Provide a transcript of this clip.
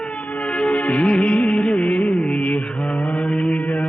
ఈ రేయి హాయిగా.